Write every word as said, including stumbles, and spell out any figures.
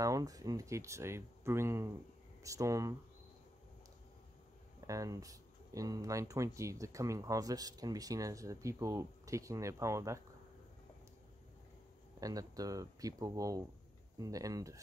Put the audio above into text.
Cloud indicates a brewing storm, and in line twenty, the coming harvest can be seen as the people taking their power back, and that the people will in the end.